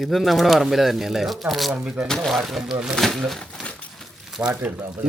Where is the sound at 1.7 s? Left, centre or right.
Centre.